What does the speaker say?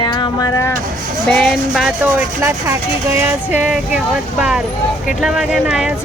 આ અમારા બેન બા તો એટલા થાકી ગયા છે કે હદ બાર. કેટલા વાગ્યાના આવ્યા?